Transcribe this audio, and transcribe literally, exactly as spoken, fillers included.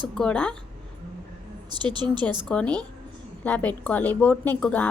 కూడా స్టిచ్చింగ్ చేసుకొని ఇలా పెట్టుకోవాలి. Boat neck.